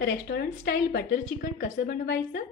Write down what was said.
Restaurant style butter chicken कसं बनवायचं?